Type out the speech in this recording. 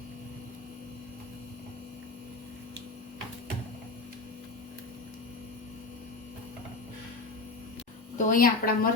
તો અહીંયા આપણા